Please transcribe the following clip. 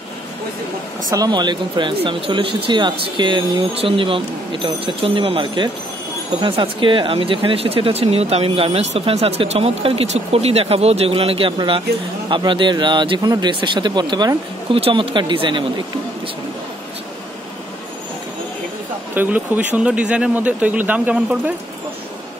আসসালামু আলাইকুম ফ্রেন্ডস, আমি চলে এসেছি আজকে নিউ চন্দ্রিমা, এটা হচ্ছে চন্দ্রিমা মার্কেট। তো ফ্রেন্ডস, আজকে আমি যেখানে এসেছি এটা হচ্ছে নিউ তামিম গার্মেন্টস। তো ফ্রেন্ডস, আজকে চমৎকার কিছু কোটি দেখাবো যেগুলো নাকি আপনারা আপনাদের যে কোনো ড্রেসের সাথে পরতে পারেন, খুবই চমৎকার ডিজাইনের মধ্যে। একটু পিছনে দাও। তো এগুলো খুবই সুন্দর ডিজাইনের মধ্যে। তো এগুলোর দাম কেমন পড়বে?